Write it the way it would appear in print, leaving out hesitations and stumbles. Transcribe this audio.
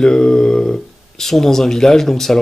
sont dans un village, donc ça leur